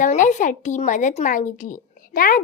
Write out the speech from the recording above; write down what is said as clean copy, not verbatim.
वाचवण्यासाठी मदत मागितली. राजा.